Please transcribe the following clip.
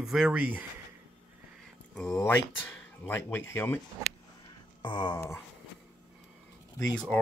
Very lightweight helmet. These are